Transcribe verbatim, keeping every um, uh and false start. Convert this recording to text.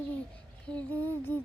ফিরিয়ে।